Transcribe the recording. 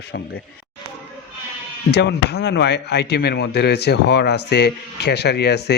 সঙ্গে। যেমন ভাঙানো আইটেমের মধ্যে রয়েছে হর আছে, খেসারি আছে।